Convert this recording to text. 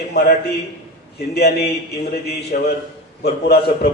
मराठी, हिंदी आणि इंग्रजी विषयावर भरपूर असं.